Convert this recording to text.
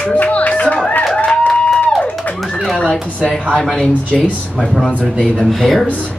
So, usually I like to say, hi, my name's Jace. My pronouns are they, them, theirs.